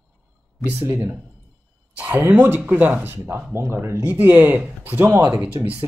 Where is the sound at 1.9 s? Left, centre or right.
Right.